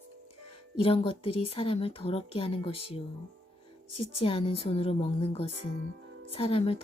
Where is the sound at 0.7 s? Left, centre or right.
Left.